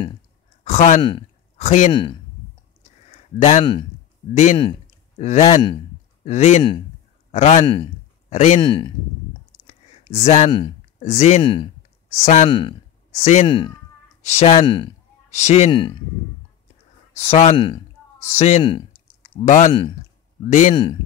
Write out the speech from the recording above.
Khan, khin. Dan, din, zan, zin, ran, rin. Zan, zin, san, sin, shan, shin. Son, sin, don, din.